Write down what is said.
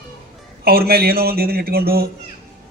ಅವ್ರ ಮೇಲೆ ಏನೋ ಒಂದು ಇದನ್ನ ಇಟ್ಕೊಂಡು.